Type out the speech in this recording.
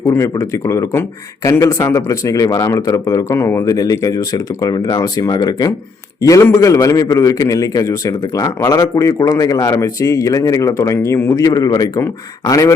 கூர்மைப்படுத்திக் கொள்வதற்கும் கண்கள் சார்ந்த பிரச்சனைகளை வராமல் தடுப்பதற்கும் நம்ம வந்து நெல்லிக்காய் ஜூஸ் எடுத்துக்கொள்ள வேண்டியது அவசியமாக இருக்குது. எலும்புகள் வலிமை பெறுவதற்கு நெல்லிக்காய் ஜூஸ் எடுத்துக்கலாம். வளரக்கூடிய குழந்தைகள் ஆரம்பித்து இளைஞர்களை தொடங்கி முதியவர்கள் வரைக்கும் அனைவரும்.